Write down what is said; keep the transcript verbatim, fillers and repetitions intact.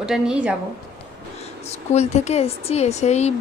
ওটা নিয়েই যাব। স্কুল থেকে এসছি, এসেই।